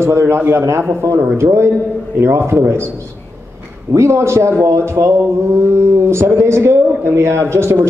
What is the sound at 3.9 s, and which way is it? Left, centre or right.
A man's voice, right.